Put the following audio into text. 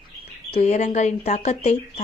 துயரங்களின் தாக்கத்தை.